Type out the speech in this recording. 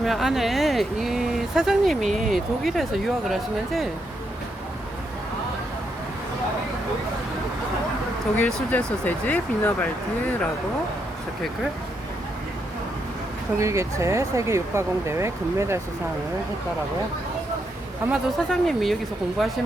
안에 이 사장님이 독일에서 유학을 하시는지 독일 수제 소세지 비너발트라고 적혀있고요. 독일 개최 세계 육가공 대회 금메달 수상을 했더라고요. 아마도 사장님이 여기서 공부하신